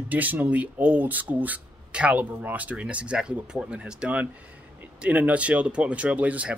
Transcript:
Traditionally old school caliber roster, and that's exactly what Portland has done. In a nutshell, the Portland Trail Blazers have